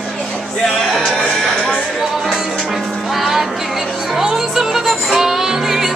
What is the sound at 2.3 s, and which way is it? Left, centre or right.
Music, centre.